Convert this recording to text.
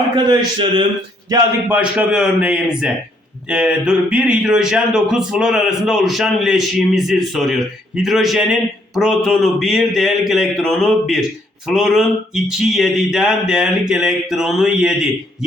Arkadaşlarım, geldik başka bir örneğimize. Bir hidrojen 9 flor arasında oluşan bileşiğimizi soruyor. Hidrojenin protonu 1, değerlik elektronu 1. Florun 2 7'den değerlik elektronu 7.